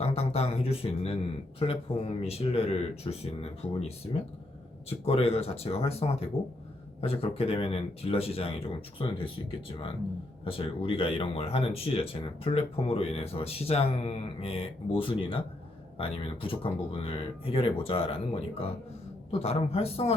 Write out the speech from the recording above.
땅땅땅 해줄 수 있는 플랫폼이 신뢰를 줄 수 있는 부분이 있으면 직거래가 자체가 활성화되고, 사실 그렇게 되면은 딜러 시장이 조금 축소는 될 수 있겠지만 사실 우리가 이런 걸 하는 취지 자체는 플랫폼으로 인해서 시장의 모순이나 아니면 부족한 부분을 해결해 보자라는 거니까 또 나름 활성화.